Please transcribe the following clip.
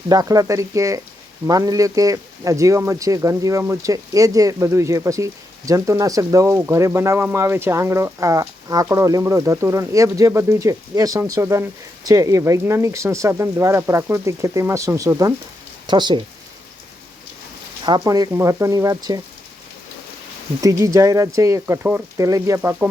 દાખલા તરીકે માની લો કે આ જીવામૃત છે, ઘન જીવામૃત છે, એ જે બધું છે. પછી જંતુનાશક દવાઓ ઘરે બનાવવામાં આવે છે, આંકડો, લીમડો, ધતુરો, એ જે બધું છે એ સંશોધન છે એ વૈજ્ઞાનિક સંસાધન દ્વારા પ્રાકૃતિક ખેતીમાં સંશોધન થશે. આ પણ એક મહત્ત્વની વાત છે. ત્રીજી જાહેરાત છે એ કઠોળ, તેલેબિયા પાકો.